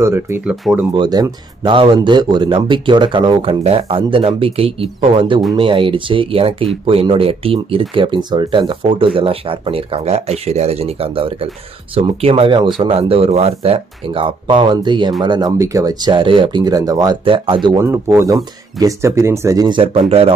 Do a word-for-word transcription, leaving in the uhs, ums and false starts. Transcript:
ஒரு ட்வீட்ல போடும்போது, நான் வந்து ஒரு நம்பிக்கையோட கனவு கண்டேன், அந்த நம்பிக்கை இப்போ வந்து உண்மையாயிடுச்சு, எனக்கு இப்போ என்னுடைய டீம் இருக்கு அப்படின்னு சொல்லிட்டு அந்த போட்டோஸ் எல்லாம் ஷேர் பண்ணியிருக்காங்க ஐஸ்வர்யா ரஜினிகாந்த் அவர்கள். ஸோ முக்கியமாகவே அவங்க சொன்ன அந்த ஒரு வார்த்தை, எங்க அப்பா வந்து என் மேல நம்பிக்கை வச்சாரு அப்படிங்கிற அந்த வார்த்தை, அது ஒன்று போதும். Guest appearance Rajini sir பண்றாரு.